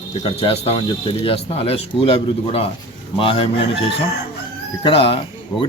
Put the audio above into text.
ఇక్కడ చేస్తామని చెప్పి తెలియజేస్తాం. అలాగే స్కూల్ అభివృద్ధి కూడా మా హయాంలోనే చేసాం. ఇక్కడ.